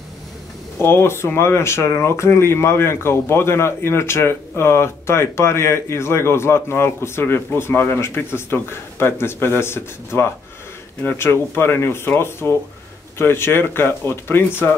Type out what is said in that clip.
Ovo su Mavijan šarenokrili i Mavijanka ubodena, inače taj par je izlegao zlatnu alku Srbije plus Mavijana špicastog 1552. Inače, upareni u srodstvu, to je ćerka od princa.